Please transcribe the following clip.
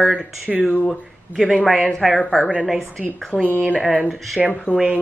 To giving my entire apartment a nice deep clean and shampooing.